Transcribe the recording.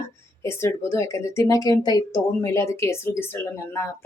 ಹೆಸರಿಡ್ಬೋದು. ಯಾಕಂದರೆ ತಿನ್ನೋಕ್ಕೆ ಅಂತ ಇದು ತೊಗೊಂಡ್ಮೇಲೆ ಅದಕ್ಕೆ ಹೆಸ್ರು ಗಿಸ್ರೆಲ್ಲ ನನ್ನ.